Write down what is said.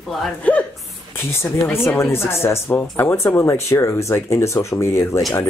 Out of looks. Can you set me up with someone who's successful? I want someone like Shira who's like into social media, who like